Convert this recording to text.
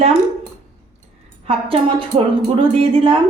Half চামচ হলুদ গুঁড়ো দিয়ে দিলাম।